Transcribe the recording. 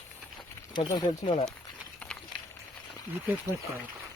కొంచెం తెలిసిన వాళ్ళే.